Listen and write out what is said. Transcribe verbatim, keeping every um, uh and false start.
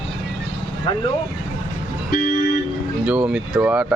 ઠંડુ. જો મિત્રો, આ.